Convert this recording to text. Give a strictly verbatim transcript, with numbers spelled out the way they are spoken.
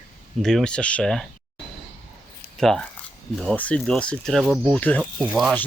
Дивимося ще. Так, досить, досить треба бути уважним.